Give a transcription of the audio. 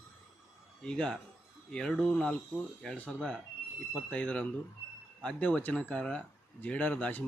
ಈಗ 2/4/2025ರಂದು ಆದ್ಯ ವಚನಕಾರ ಜೇಡರ.